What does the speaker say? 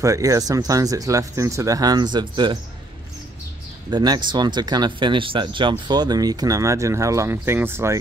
But yeah, sometimes it's left into the hands of the next one to kind of finish that job for them. You can imagine how long things like